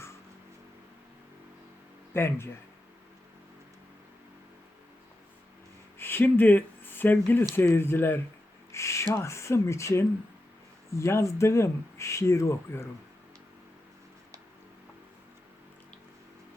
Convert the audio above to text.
Bence. Şimdi sevgili seyirciler, şahsım için yazdığım şiiri okuyorum.